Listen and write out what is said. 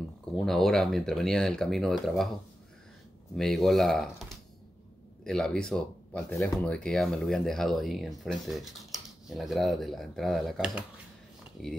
Como una hora mientras venía en el camino de trabajo, me llegó el aviso al teléfono de que ya me lo habían dejado ahí enfrente, en la grada de la entrada de la casa. Y